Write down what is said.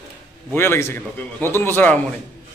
বঢ়িয়া লাগিছে কিন্তু নতুন বছৰৰ আৰম্ভণি।